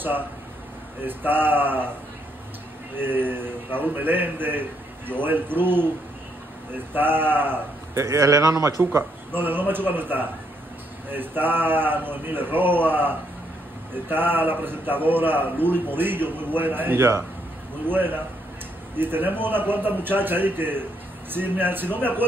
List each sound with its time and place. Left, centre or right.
1.0 s a man's voice: right
3.0 s a man's voice: right
8.0 s a man's voice: right
8.9 s a man's voice: right